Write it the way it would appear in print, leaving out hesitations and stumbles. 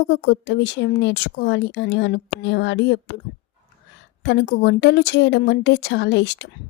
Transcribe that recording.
ఒక కొత్త విషయం నేర్చుకోవాలి అని అనుకునేవాడు ఎప్పుడు. తనకు వంటలు చేయడం అంటే చాలా ఇష్టం.